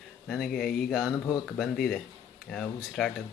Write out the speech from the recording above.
ನನಗೆ ಈಗ ಅನುಭವಕ್ಕೆ ಬಂದಿದೆ ಉಸಿರಾಟದ.